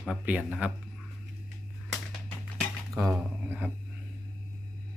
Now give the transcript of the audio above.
มาเปลี่ยนนะครับ ก็นะครับ